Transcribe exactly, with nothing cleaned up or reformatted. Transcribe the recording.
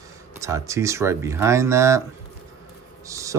Tatis right behind that. So.